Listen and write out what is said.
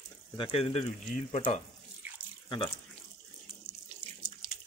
ഇതൊക്കെ ഇതിന്റെ രുചിയിൽപ്പെട്ടതാണ്. കണ്ടോ?